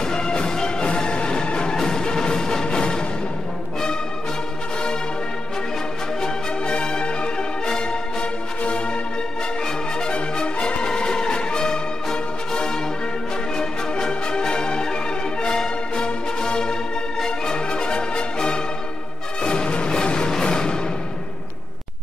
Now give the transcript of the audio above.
(no speech)